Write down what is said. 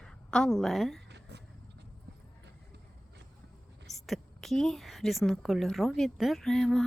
Але ось такі різнокольорові дерева.